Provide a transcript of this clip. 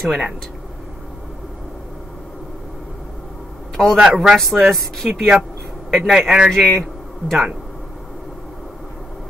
To an end. All that restless, keep you up at night energy, done.